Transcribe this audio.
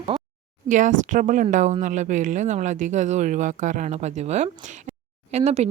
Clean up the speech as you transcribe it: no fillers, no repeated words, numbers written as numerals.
Gas trouble ഉണ്ടാവും എന്നുള്ള പേരിൽ നമ്മളധികം അത് ഒഴിവാക്കാറാണ് പതിവ്. എന്നാൽ പിന്നെ.